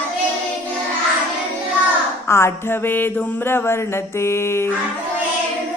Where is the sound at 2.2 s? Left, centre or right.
Left.